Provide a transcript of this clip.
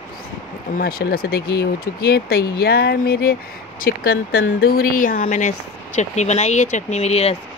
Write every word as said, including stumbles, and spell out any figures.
माशाल्लाह से देखिए हो चुकी है तैयार मेरे चिकन तंदूरी। यहाँ मैंने चटनी बनाई है, चटनी मेरी।